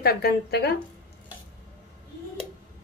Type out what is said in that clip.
తగ్గంతగా.